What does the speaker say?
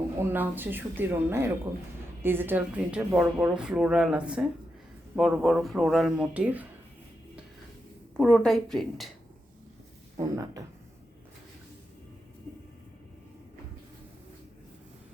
ওড়না হচ্ছে সুতির ওড়না, এরকম ডিজিটাল প্রিন্টের বড় বড় ফ্লোরাল আছে, বড় বড় ফ্লোরাল মোটিভ, পুরোটাই প্রিন্ট ওড়নাটা।